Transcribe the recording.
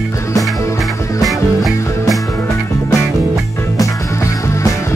(no speech)